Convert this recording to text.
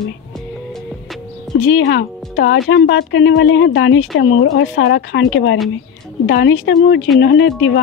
जी हाँ, तो आज हम बात करने वाले हैं दानिश तैमूर और सारा खान के बारे में। दानिश तैमूर जिन्होंने।